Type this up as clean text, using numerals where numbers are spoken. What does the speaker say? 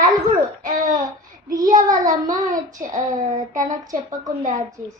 నలుగురు. రియా వాళ్ళమ్మ తనకు చెప్పకుండా చేసి.